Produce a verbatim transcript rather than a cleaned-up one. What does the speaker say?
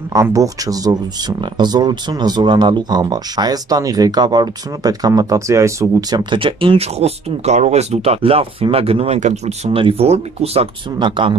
ամբողջ հզորությունը։ Հզորություն հզորանալու համար։ Հայաստանի ղեկավարությունը պետք է մտածի այս ուղղությամբ, թե չէ ինչ խոստում կարող ես դու տալ։ Լավ, հիմա գնում ենք ընտրությունների, որ մի կուսակցությունն է կանգնում։